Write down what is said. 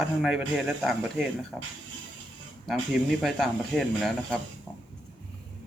ทั้งในประเทศและต่างประเทศนะครับ นางพิมพ์นี่ไปต่างประเทศมาแล้วนะครับ